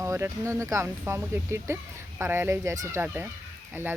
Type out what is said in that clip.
ഓരോരുത്തരിൽ നിന്ന് കൺഫേം കിട്ടിയിട്ട് പറയാലോ വിചാരിച്ചിട്ടാട്ടെ. അല്ലാതെ.